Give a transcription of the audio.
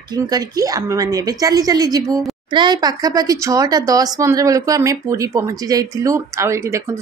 Packing କରିକି ଆମେମାନେ ଏବେ ଚାଲି ଚାଲି ଯିବୁ। ପ୍ରାୟ ପାଖାପାଖି 6ଟା 10-15 ବେଳକୁ ଆମେ ପୁରୀ ପହଞ୍ଚି ଯାଇଥିଲୁ। ଆଉ ଏଇଠି ଦେଖନ୍ତୁ।